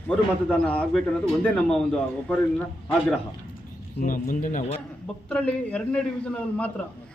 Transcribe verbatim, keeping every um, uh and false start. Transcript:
ಮರು ಮತದಾನ ಆಗಬೇಕನ್ನೋದು ಒಂದೇ ನಮ್ಮ ಒಂದು ಒಬ್ಬರಿನ ಆಗ್ರಹ. ಮುಂದಿನ ಭಕ್ತರಳ್ಳಿ ಎರಡನೇ ಡಿವಿಷನಲ್ಲಿ ಮಾತ್ರ.